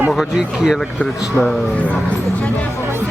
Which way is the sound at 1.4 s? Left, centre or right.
Left.